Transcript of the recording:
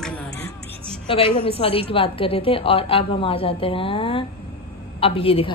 तो गाइस हम इस वाली की बात कर रहे थे और अब हम आ जाते हैं, अब ये दिखा।